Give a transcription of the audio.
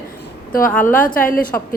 তো আল্লাহ চাইলে সব।